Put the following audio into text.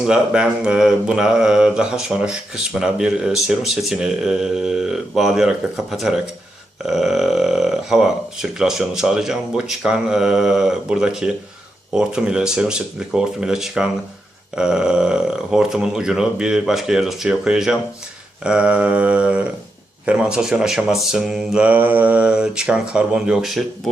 Ben buna daha sonra şu kısmına bir serum setini bağlayarak ve kapatarak hava sirkülasyonunu sağlayacağım. Bu çıkan buradaki hortum ile, serum setindeki hortum ile çıkan hortumun ucunu bir başka yerde suya koyacağım. Fermentasyon aşamasında çıkan karbondioksit bu.